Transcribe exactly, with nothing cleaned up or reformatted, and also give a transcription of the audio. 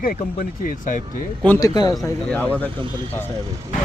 काय कंपनीचे आहेत साहेब ते? कोणते काय साहेब? हे आवादा कंपनीचे साहेब आहेत.